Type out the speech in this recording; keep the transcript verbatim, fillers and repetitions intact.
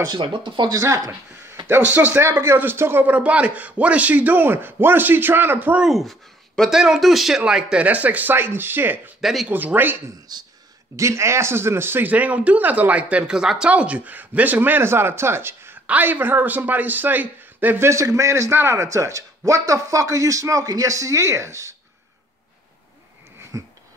She's like, what the fuck just happened? That was Sister Abigail just took over the body. What is she doing? What is she trying to prove? But they don't do shit like that. That's exciting shit. That equals ratings. Getting asses in the seats. They ain't gonna do nothing like that because I told you, Vince McMahon is out of touch. I even heard somebody say that Vince McMahon is not out of touch. What the fuck are you smoking? Yes, he is.